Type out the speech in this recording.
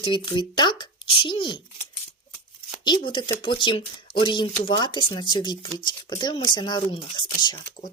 Відповідь так чи ні. І будете потім орієнтуватись на цю відповідь. Подивимося на рунах спочатку.